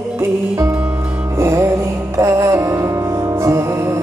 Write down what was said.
Be any better than?